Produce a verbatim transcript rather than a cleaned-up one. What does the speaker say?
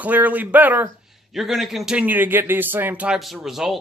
clearly better, you're gonna continue to get these same types of results.